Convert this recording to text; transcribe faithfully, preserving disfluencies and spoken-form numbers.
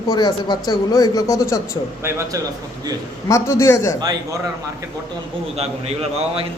পরে আছে বাচ্চাগুলো, এগুলো কত চাচ্ছ? ভাই, বাচ্চাগুলো আজকে মাত্র দুই হাজার। মাত্র দুই হাজার। ভাই, গড়ার মার্কেট বর্তমান বহুত আগুন, এগুলোর বাবা মা কিন্তু।